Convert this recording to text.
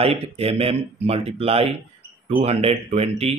5 mm multiply 220।